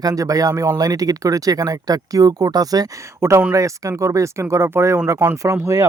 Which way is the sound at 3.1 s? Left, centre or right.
Right.